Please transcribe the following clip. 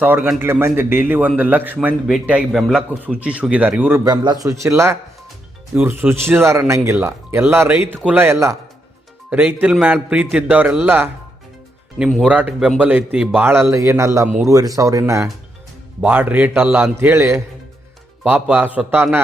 ಸಾವಿರ ಗಂಟ್ಲೆ ಮಂದಿ ಡೈಲಿ 1 ಲಕ್ಷ ಮಂದಿ ಭೇಟಿಯಾಗಿ ಬೆಂಬಲಕ್ಕೂ ಸೂಚಿಸಿ ಹೋಗಿದ್ದಾರೆ. ಇವರು ಬೆಂಬಲ ಸೂಚಿಸಿಲ್ಲ, ಇವ್ರು ಸೂಚಿಸಿದಾರ ಅನ್ನಂಗಿಲ್ಲ. ಎಲ್ಲ ರೈತ ಕುಲ, ಎಲ್ಲ ರೈತರ ಮ್ಯಾಲೆ ಪ್ರೀತಿ ಇದ್ದವರೆಲ್ಲ ನಿಮ್ಮ ಹೋರಾಟಕ್ಕೆ ಬೆಂಬಲ ಐತಿ, ಭಾಳ ಅಲ್ಲ ಏನಲ್ಲ, 3,500 ಏನ ಭಾಳ ರೇಟ್ ಅಲ್ಲ ಅಂಥೇಳಿ ಪಾಪ ಸ್ವತಃನ.